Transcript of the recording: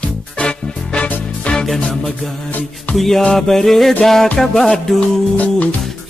Ganama gaarii guyyaa bareedaa qabaadhu.